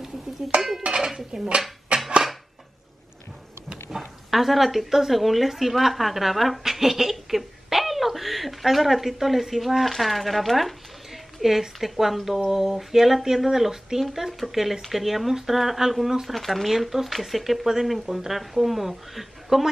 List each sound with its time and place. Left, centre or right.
0.6 s dishes: centre
0.8 s dishes: right
1.9 s a sound: right
3.9 s speech: centre
11.4 s speech: centre
16.3 s speech: centre